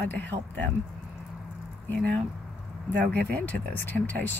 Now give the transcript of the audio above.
To help them, you know, they'll give in to those temptations.